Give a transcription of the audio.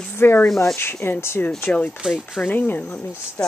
Very much into Gelli plate printing, and let me stop.